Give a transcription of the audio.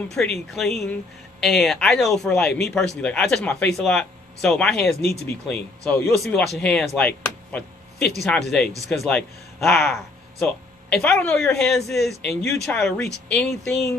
Pretty clean. And I know for like me personally, like I touch my face a lot, so my hands need to be clean. So you'll see me washing hands like 50 times a day, just because like, So if I don't know where your hands is and you try to reach anything.